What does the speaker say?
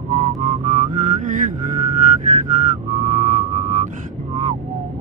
(no speech)